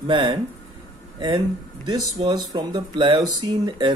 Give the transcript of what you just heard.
Man, and this was from the Pliocene era.